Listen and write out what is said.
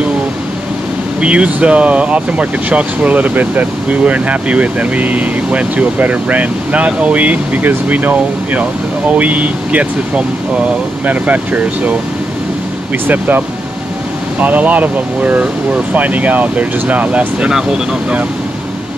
We used the aftermarket shocks for a little bit that we weren't happy with, and we went to a better brand. Not OE, because we know, you know, OE gets it from manufacturer, so we stepped up. On a lot of them, we're finding out they're just not lasting. They're not holding up, no. Yeah.